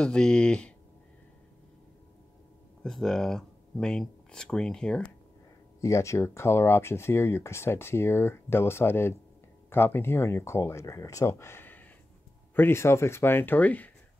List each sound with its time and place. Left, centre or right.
0.0 s speech: centre
2.8 s speech: centre
5.8 s speech: left; by 13.9 s centre